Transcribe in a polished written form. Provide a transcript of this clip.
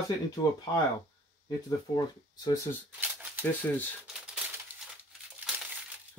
It into a pile, into the fourth. So this is.